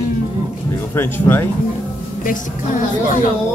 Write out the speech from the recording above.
그리고 French fry. 멕시칸.